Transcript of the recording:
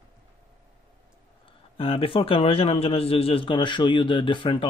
Before conversion, I'm just gonna show you the different